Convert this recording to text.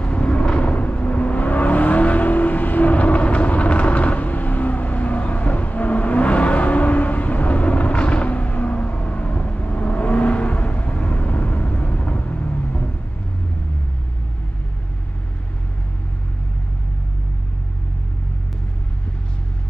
(no speech)